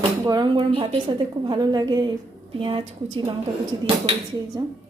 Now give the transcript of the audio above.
গরম গরম ভাতের সাথে খুব ভালো লাগে। পেঁয়াজ কুচি, লঙ্কা কুচি দিয়ে করেছি এই যে।